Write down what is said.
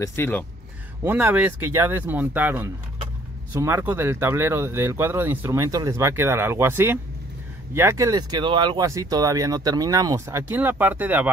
Estilo. Una vez que ya desmontaron su marco del tablero del cuadro de instrumentos, les va a quedar algo así. Ya que les quedó algo así, todavía no terminamos. Aquí en la parte de abajo.